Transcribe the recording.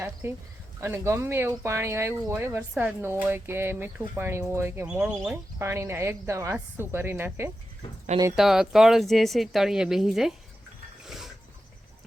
ત્યારથી. અને ગમે એવું પાણી આવ્યું હોય, વરસાદનું હોય કે મીઠું પાણી હોય કે મોડું હોય, પાણીને એકદમ આસું કરી નાખે અને કળ જે છે એ તળિયે બેસી જાય.